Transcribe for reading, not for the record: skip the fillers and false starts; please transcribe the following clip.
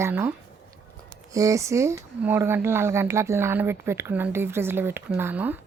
వేసి 3 గంటలు 4 గంటలు అట్లా నానబెట్టి పెట్టుకున్నాను, డీప్ ఫ్రిడ్జ్లో పెట్టుకున్నాను.